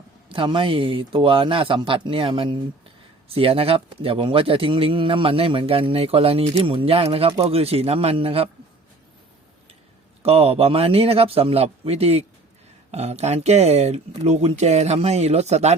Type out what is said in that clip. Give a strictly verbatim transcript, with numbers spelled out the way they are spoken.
ทำให้ตัวหน้าสัมผัสเนี่ยมัน เสียนะครับ เดี๋ยวผมก็จะทิ้งลิงก์น้ำมันให้เหมือนกันในกรณีที่หมุนยากนะครับ ก็คือฉีดน้ำมันนะครับ ก็ประมาณนี้นะครับสำหรับวิธี การแก้รูกุญแจทำให้รถสตาร์ท